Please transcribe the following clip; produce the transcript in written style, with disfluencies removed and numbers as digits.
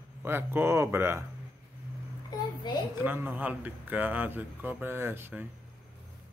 Olha a cobra. Ela é verde. Entrando no ralo de casa. Que cobra é essa, hein?